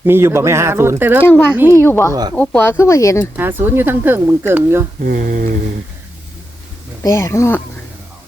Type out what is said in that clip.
มีอยู่บ่แม่50 จังว่ามีอยู่บ่โอ้ปัวคือบ่เห็น 50อยู่ทั้งเทิงมึงเกิ่งอยู่ อืม แปลกเนาะ